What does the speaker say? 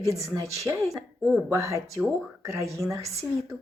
Відзначають у багатьох країнах світу.